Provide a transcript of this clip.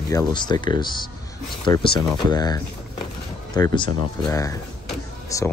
Yellow stickers, 30% off of that, 30% off of that, so